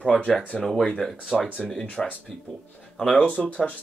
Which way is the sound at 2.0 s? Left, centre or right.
Centre.